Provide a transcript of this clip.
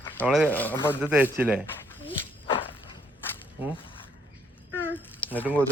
നമ്മള് അപ്പൊ ഇത് തേച്ചില്ലേ? എന്നിട്ടും കൊതു.